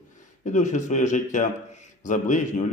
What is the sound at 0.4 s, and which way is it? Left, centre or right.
Speech, left.